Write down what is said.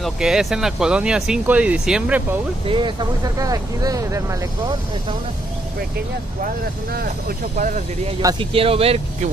Lo que es en la colonia 5 de diciembre, Paul. Sí, está muy cerca de aquí del malecón, está unas pequeñas cuadras, unas 8 cuadras diría yo. Así quiero ver que